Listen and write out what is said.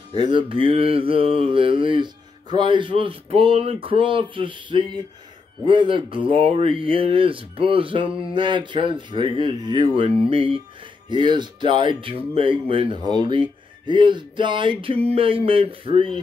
In the beauty of the lilies, Christ was born across the sea, with a glory in his bosom that transfigures you and me. He has died to make men holy. He has died to make men free.